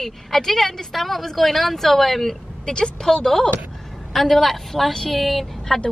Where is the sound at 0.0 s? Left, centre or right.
Centre.